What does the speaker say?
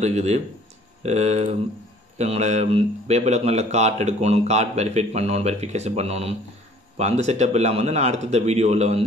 இருக்குது. எங்களோட பேப்பருக்கு நல்ல கார்ட் எடுக்கணும், கார்ட் வெரிஃபை பண்ணணும், வெரிஃபிகேஷன் பண்ணணும். இப்போ அந்த செட்டப் எல்லாம் வந்து நான் அடுத்தடுத்த வீடியோவில் வந்து.